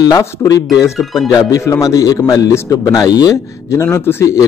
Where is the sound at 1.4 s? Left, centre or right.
Left.